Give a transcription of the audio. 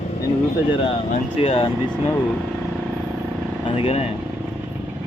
నేను చూస్తే జర మంచిగా అనిపిస్తున్నావు, అందుకనే.